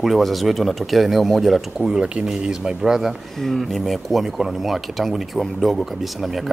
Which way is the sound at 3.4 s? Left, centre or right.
Centre.